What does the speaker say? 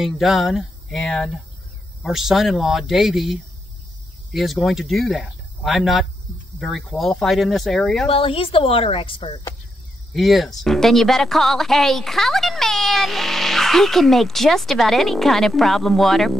Done, and our son-in-law, Davey, is going to do that. I'm not very qualified in this area. Well, he's the water expert. He is. Then you better call Harry Culligan Man. He can make just about any kind of problem water.